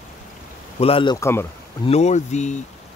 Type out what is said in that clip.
Wala lil qamar, nor the